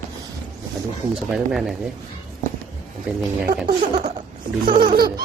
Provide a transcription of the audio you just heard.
มาดูพุงสไปเดอร์แมนหน่อยสิ มันเป็นยังไงกัน ดูนมเลย